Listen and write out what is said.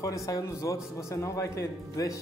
Forem sair nos outros, você não vai querer.